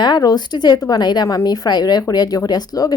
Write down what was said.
Roast যেহেতু বানাইরাম আমি, fry উরাই করিয়া যে করিয়া স্লো।